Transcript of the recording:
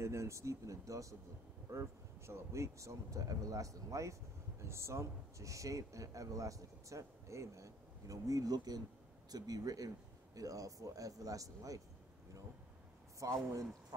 Of them sleep in the dust of the earth shall awake, some to everlasting life, and some to shame and everlasting contempt. Amen. You know, we looking to be written for everlasting life, you know, following.